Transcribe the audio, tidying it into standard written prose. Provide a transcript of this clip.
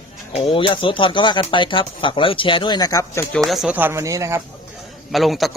โอ้ยโสธรก็ว่ากันไปครับฝากกดไลค์กดแชร์ด้วยนะครับเจ้าโจยโสธรวันนี้นะครับ มาลงตะก